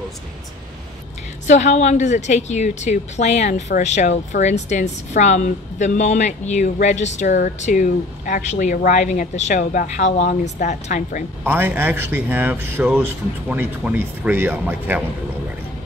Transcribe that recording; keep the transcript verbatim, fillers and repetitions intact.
States. So how long does it take you to plan for a show? For instance, from the moment you register to actually arriving at the show, about how long is that time frame? I actually have shows from twenty twenty-three on my calendar already.